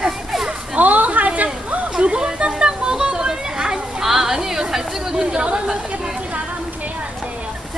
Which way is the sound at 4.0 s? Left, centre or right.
Centre.